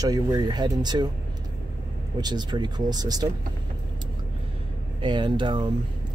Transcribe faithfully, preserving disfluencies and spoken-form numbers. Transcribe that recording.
Show you where you're heading to, which is a pretty cool system. And um,